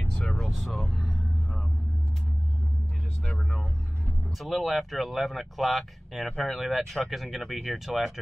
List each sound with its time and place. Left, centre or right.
0.3 s vehicle: centre
3.3 s vehicle: centre
4.4 s speech: centre